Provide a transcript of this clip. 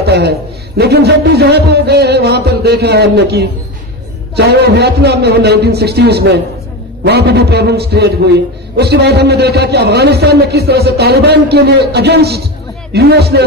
है। लेकिन जब भी जहां पर वो गए हैं, वहां पर देखा है हमने कि चाहे वो वियतनाम में हो 1960s में, वहां पे भी प्रॉब्लम्स क्रिएट हुई। उसके बाद हमने देखा कि अफगानिस्तान में किस तरह से तालिबान के लिए अगेंस्ट यूएस ने।